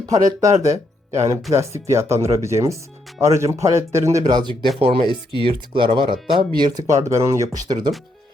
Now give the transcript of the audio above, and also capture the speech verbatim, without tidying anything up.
Paletlerde, yani plastik diye adlandırabileceğimiz aracın paletlerinde birazcık deforme, eski yırtıklar var hatta. Bir yırtık vardı, ben onu yapıştırdım.